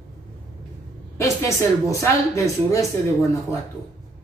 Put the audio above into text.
Este es el bozal del sureste de Guanajuato.